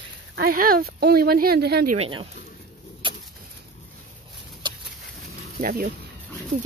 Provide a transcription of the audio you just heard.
I have only one hand handy right now. Love you.